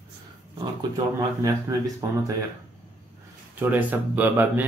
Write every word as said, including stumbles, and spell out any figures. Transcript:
और कुछ और मैप्स में भी स्पॉन होता है यार, छोड़े सब बाद में।